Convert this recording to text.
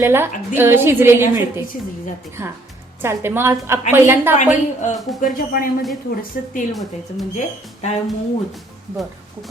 आपल्याला अगदी मऊ शिजलेली मिळते. शिजली जाते. हा, चालते. मग पहिल्यांदा आपण कुकरच्या पाण्यामध्ये थोडंसं तेल ओतायचं, म्हणजे डाळ मऊ होते. बर.